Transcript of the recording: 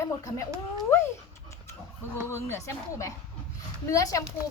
หมดค่ะแม่อุ้ย เบิ่งเบิ่งเบิ่งเนื้อแชมพูไหม เนื้อแชมพู